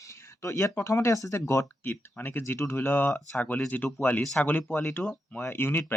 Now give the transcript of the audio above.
তো ইয়াত প্ৰথমতে আছে যে গট কিড, মানে কি যিটো ধৰি লওক ছাগলীৰ যিটো পোৱালি, ছাগলী পোৱালিটো মই ইউনিট।